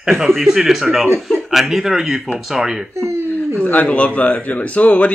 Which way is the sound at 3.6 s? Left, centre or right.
Left.